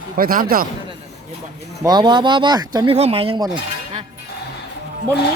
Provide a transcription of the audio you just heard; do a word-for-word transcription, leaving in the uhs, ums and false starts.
คอยถามเจ้า บ่บ่บ่บ่จะมีความหมายหยังบ่นี่ บ่มี